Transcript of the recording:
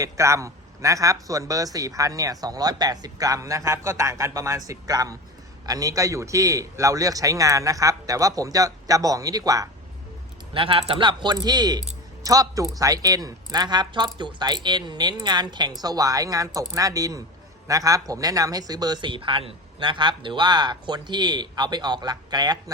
กรัมนะครับ ส่วนเบอร์ 4,000 เนี่ย 280 กรัมนะครับ ก็ต่างกันประมาณ 10 กรัม อันนี้ก็อยู่ที่เราเลือกใช้งานนะครับ แต่ว่าผมจะบอกงี้ดีกว่า นะครับสำหรับคนที่ชอบจุสายเอ็นนะครับ ชอบจุสายเอ็นเน้นงานแข่งสวายงานตกหน้าดินนะครับ ผมแนะนำให้ซื้อเบอร์ 4,000 นะครับ หรือว่าคนที่เอาไปออกหลักแก๊ส